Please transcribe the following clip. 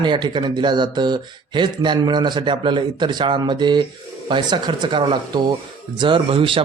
या ठिकाणी दिलं जातं. हेच ज्ञान मिळवण्यासाठी आपल्याला इतर शाळांमध्ये पैसा खर्च करावा लागतो. जर भविष्या.